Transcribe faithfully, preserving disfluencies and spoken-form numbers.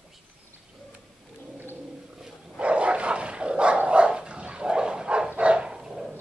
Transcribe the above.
(no speech)